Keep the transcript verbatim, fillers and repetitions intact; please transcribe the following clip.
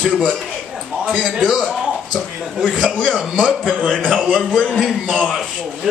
Too, but can't do it. So we got we got a mud pit right now. What, what do you mean mosh?